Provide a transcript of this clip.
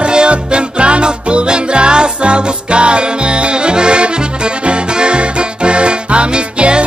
Tarde o temprano tú vendrás a buscarme. A mis pies.